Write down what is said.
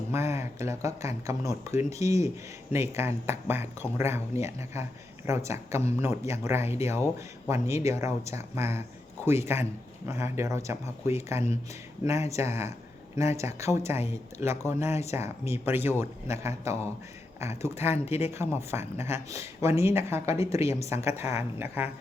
มาก แล้วก็การกำหนดพื้นที่ในการตักบาตรของเราเนี่ยนะคะ เราจะกำหนดอย่างไร เดี๋ยววันนี้เดี๋ยวเราจะมาคุยกันนะคะ เดี๋ยวเราจะมาคุยกัน น่าจะเข้าใจแล้วก็น่าจะมีประโยชน์นะคะต่อ ทุกท่านที่ได้เข้ามาฟังนะคะ วันนี้นะคะก็ได้เตรียมสังฆทานนะคะ